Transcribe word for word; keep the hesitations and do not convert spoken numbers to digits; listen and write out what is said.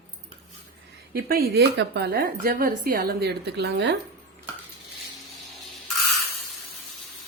இப்போ இதே கப்பால ஜவ்வரிசி அளந்து எடுத்துக்கலாங்க.